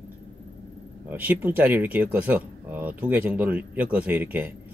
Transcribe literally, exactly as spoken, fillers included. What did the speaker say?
어, 십 분짜리 이렇게 엮어서, 어, 두 개 정도를 엮어서 이렇게.